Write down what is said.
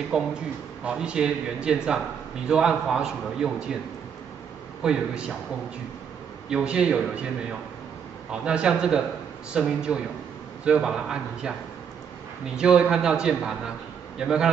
工具，好，一些元件上，你若按滑鼠的右键，会有一个小工具，有些有，有些没有。好，那像这个声音就有，所以我把它按一下，你就会看到键盘啊，有没有看到？